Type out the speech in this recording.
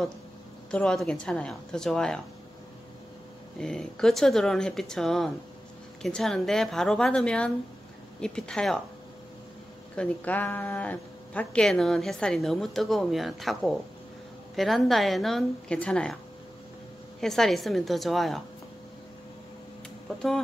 들어와도 괜찮아요. 더 좋아요. 예, 거쳐 들어오는 햇빛은 괜찮은데 바로 받으면 잎이 타요. 그러니까 밖에는 햇살이 너무 뜨거우면 타고 베란다에는 괜찮아요. 햇살이 있으면 더 좋아요. 보통.